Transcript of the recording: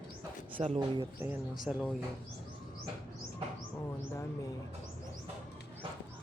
Saluyot. Ayan o, saluyot. Oh, ang dami.